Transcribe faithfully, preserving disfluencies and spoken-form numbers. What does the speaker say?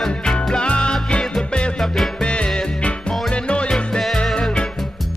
Black is the best of the best. Only know yourself.